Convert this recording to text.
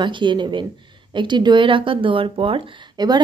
মাখিয়ে নেবেন। একটি ডোয়ের আকার দেওয়ার পর এবার